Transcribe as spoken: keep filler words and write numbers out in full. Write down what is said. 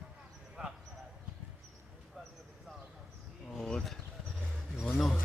От. І воно.